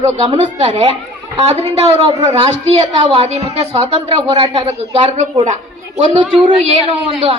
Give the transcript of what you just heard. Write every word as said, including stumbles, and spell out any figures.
ಗಮನಿಸ್ತಾರೆ. ಆದ್ರಿಂದ ಅವರೊಬ್ರು ರಾಷ್ಟ್ರೀಯತಾವಾದಿ ಮತ್ತೆ ಸ್ವಾತಂತ್ರ್ಯ ಹೋರಾಟಗಾರರು ಕೂಡ. ಒಂದು ಚೂರು ಏನೋ ಒಂದು.